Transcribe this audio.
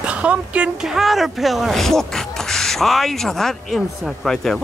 Pumpkin caterpillar. Look at the size of that insect right there.